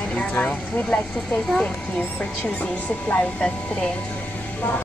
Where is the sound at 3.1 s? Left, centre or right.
Left.